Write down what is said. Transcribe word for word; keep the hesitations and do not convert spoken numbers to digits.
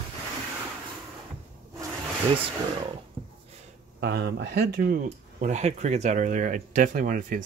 This girl. Um, I had to, when I had crickets out earlier, I definitely wanted to feed the